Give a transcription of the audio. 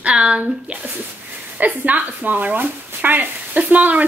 Yeah, this is not the smaller one. Trying it. The smaller one's